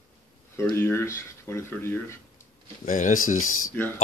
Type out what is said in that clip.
30 years, 20, 30 years. Man, this is